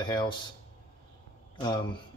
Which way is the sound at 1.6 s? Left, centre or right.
Centre.